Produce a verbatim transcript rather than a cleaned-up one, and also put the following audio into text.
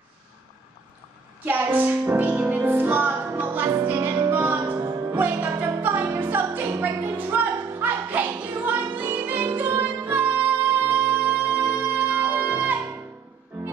Get beaten and slogged, molested and mocked. Wake up to find yourself date raped and drugged. I hate you, I'm leaving, goodbye.